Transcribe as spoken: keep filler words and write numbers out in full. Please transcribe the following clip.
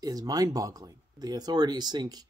is mind-boggling. The authorities think